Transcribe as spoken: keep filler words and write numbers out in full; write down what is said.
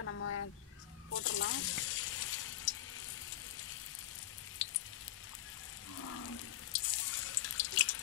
நம்ம போட்டுடலாம்.